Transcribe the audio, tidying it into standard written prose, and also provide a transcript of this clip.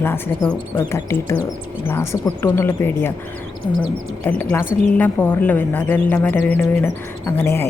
ഗ്ലാസ്സിലൊക്കെ തട്ടിയിട്ട് ഗ്ലാസ് പൊട്ടുമെന്നുള്ള പേടിയാണ്. ഗ്ലാസ്സെല്ലാം പോറൽ വരുന്നു, അതെല്ലാം വരെ വീണ് വീണ് അങ്ങനെയായി.